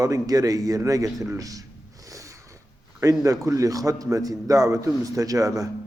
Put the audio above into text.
Gereği yerine getirilir. İnde kulli hatmetin davetun müstecabe.